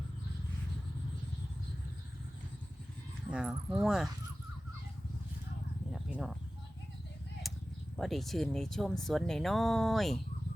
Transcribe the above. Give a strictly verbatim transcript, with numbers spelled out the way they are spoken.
หญ้าหัว นี่ล่ะพี่น้อง พอได้ชื่นได้ชมสวนน้อยๆ